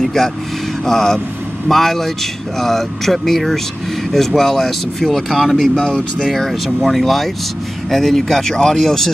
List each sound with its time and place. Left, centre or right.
0.0 s speech: centre
5.8 s speech: centre
6.3 s speech: centre